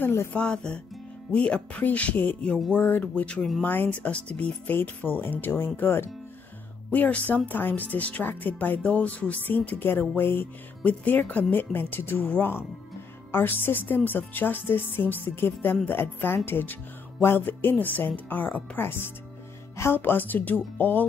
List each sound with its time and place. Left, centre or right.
0.0 s music: left
0.3 s speech: centre